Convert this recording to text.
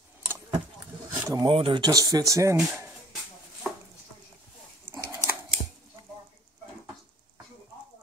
The motor just fits in.